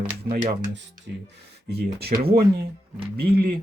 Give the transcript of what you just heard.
В наявності є червоні, білі.